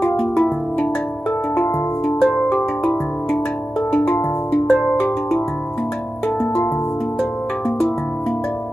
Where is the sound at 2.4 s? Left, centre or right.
Centre.